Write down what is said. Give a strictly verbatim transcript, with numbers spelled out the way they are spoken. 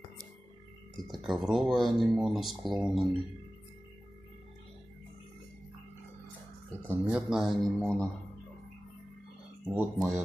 Это ковровая анемона с клоунами. Это медная анемона. Вот моя.